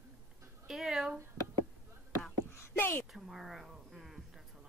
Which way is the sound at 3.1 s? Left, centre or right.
Centre.